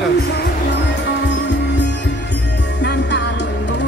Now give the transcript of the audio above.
น้ำตาหล่น